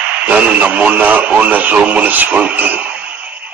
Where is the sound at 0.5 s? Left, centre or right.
Right.